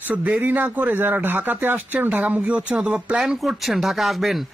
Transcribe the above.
so দেরি না করে যারা ঢাকাতে আসছেন, ঢাকামুখী হচ্ছেন অথবা প্ল্যান করছেন ঢাকা আসবেন,